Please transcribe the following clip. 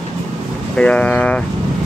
Kaya.